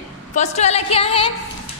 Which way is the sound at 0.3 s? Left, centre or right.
Left.